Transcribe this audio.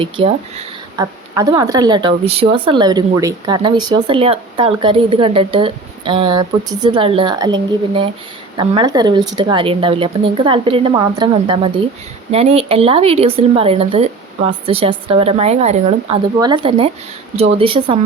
ശ്രദ്ധിക്കുക. അത് മാത്രമല്ല കേട്ടോ, വിശ്വാസമുള്ളവരും കൂടി. കാരണം വിശ്വാസമില്ലാത്ത ആൾക്കാർ ഇത് കണ്ടിട്ട് പുച്ഛിച്ച് തള്ളുക, അല്ലെങ്കിൽ പിന്നെ നമ്മളെ തെറി വിളിച്ചിട്ട് കാര്യം ഉണ്ടാവില്ല. അപ്പം നിങ്ങൾക്ക് താല്പര്യമുണ്ടെങ്കിൽ മാത്രം കണ്ടാൽ മതി. ഞാൻ ഈ എല്ലാ വീഡിയോസിലും പറയണത് വാസ്തുശാസ്ത്രപരമായ കാര്യങ്ങളും അതുപോലെ തന്നെ ജ്യോതിഷ.